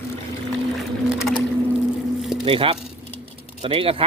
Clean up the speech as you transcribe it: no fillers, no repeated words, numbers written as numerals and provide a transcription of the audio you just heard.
นี่ครับ ตอนนี้กระทะ